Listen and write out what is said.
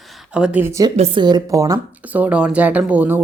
അപ്പോൾ തിരിച്ച് ബസ് കയറി പോകണം. സോ ഡോൺ ചേട്ടൻ പോകുന്നു.